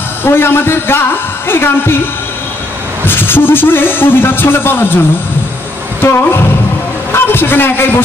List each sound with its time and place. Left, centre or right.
0.2 s speech: left
3.1 s speech: left
6.0 s speech: left